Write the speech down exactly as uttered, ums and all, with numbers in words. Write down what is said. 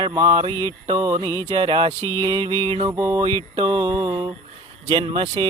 മാറിയിട്ടോ നീചരാശിയിൽ വീണുപോയിട്ടോ ജന്മശേ.